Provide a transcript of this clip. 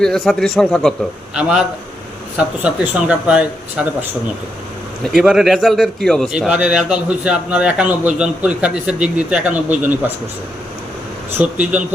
ছাত্রীর সংখ্যা কত? আমার ছাত্রছাত্রীর সংখ্যা প্রায় 550-র মতো। এবারে রেজাল্টের কি অবস্থা? এবারে রেজাল্ট হয়েছে আপনার 91 জন পরীক্ষা দিয়েছে, ডিগ্রিতে 91 জনই পাশ করছে, 70 জন।